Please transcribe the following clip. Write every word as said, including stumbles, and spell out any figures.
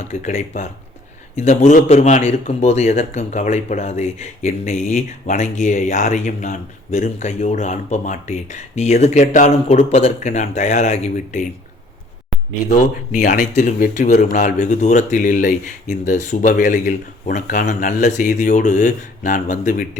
கிடைப்பார். இந்த முருகப்பெருமான் இருக்கும்போது எதற்கும் கவலைப்படாதே. என்னை வணங்கிய யாரையும் நான் வெறும் கையோடு அனுப்ப மாட்டேன். நீ எது கேட்டாலும் கொடுப்பதற்கு நான் தயாராகிவிட்டேன். நீதோ நீ அனைத்திலும் வெற்றி பெறும் நாள் வெகு தூரத்தில் இல்லை. இந்த சுப வேளையில் உனக்கான நல்ல செய்தியோடு நான் வந்துவிட்டேன்.